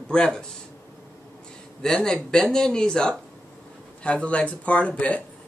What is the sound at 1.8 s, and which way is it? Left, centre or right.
Speech, centre.